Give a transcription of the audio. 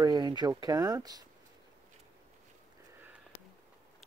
Angel cards.